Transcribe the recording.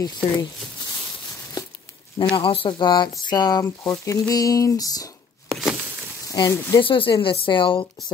Then I also got some pork and beans. And this was in the sale.